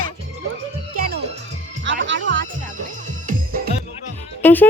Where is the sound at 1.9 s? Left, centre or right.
Right.